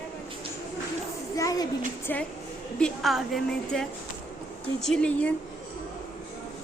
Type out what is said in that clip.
Sizlerle birlikte bir AVM'de geceleyin.